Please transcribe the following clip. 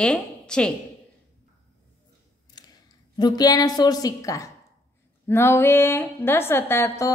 છે. રૂપિયાના 16 સિક્કા, 9એ 10 હતા તો.